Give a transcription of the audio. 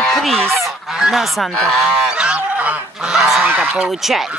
Приз. На, Санта. Санта, получай.